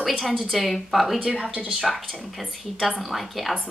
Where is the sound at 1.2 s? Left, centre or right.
Right.